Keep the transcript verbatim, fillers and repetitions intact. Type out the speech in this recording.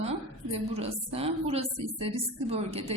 ve burası. Burası ise riskli bölgede.